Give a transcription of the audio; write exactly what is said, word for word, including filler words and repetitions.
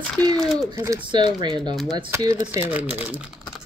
Let's do, because it's so random, let's do the Sailor Moon.